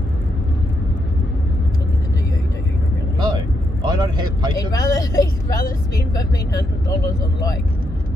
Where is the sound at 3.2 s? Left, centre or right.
Centre.